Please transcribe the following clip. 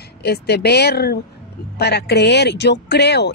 ver para creer. Yo creo.